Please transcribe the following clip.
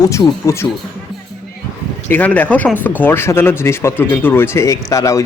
প্রচুর প্রচুর। এখানে দেখো সমস্ত ঘর সাজানোর জিনিসপত্র কিন্তু রয়েছে, একতারা, ওই।